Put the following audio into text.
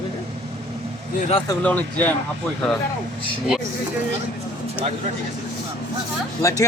যে রাস্তাগুলো অনেক জ্যাম আপু এখানে। হ্যাঁ। ঠিক।